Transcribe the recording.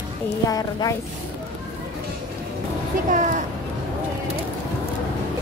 Iya, guys. Sih, Kak.